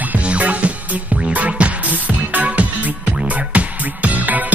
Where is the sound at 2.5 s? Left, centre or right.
Right.